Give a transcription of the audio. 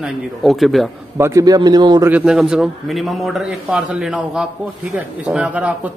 90। Okay भैया, बाकी भैया मिनिमम ऑर्डर कितने कम से कम? मिनिमम ऑर्डर एक पार्सल लेना होगा आपको, ठीक है। इसमें अगर आपको